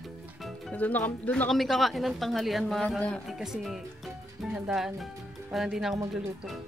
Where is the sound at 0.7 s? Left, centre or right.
Left.